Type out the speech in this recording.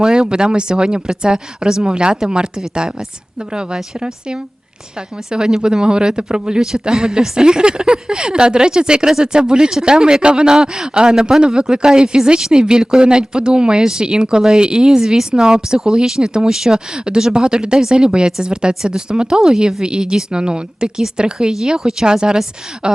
Ми будемо сьогодні про це розмовляти. Марто, вітаю вас. Доброго вечора всім. Так, ми сьогодні будемо говорити про болючу тему для всіх. Та, до речі, це якраз ця болюча тема, яка вона, напевно, викликає фізичний біль, коли навіть подумаєш інколи, і, звісно, психологічний, тому що дуже багато людей взагалі бояться звертатися до стоматологів, і дійсно, ну, такі страхи є, хоча зараз